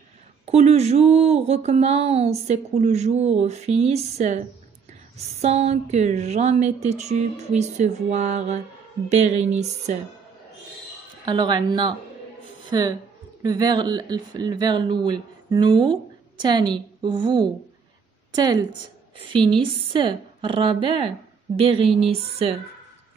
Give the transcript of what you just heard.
Que le jour recommence et que le jour finisse, sans que jamais têtu puisse voir Bérénice. Alors عندنا في le vers الأول nous، تاني vous، تالت finisse، الرابع Bérénice.